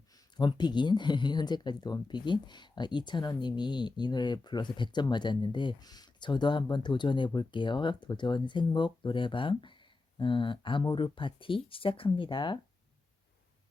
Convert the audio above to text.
One pick인 현재까지도 one pick인 이찬원 님이 이 노래를 불러서 100점 맞았는데 저도 한번 도전해 볼게요. 도전 생목 노래방 아모르 파티 시작합니다.